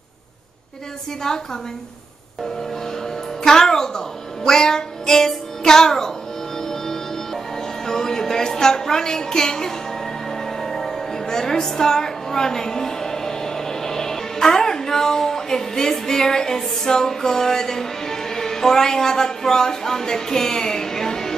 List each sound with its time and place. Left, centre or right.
1.2 s a woman's voice: centre
3.4 s music: centre
4.5 s speech: centre
6.6 s music: centre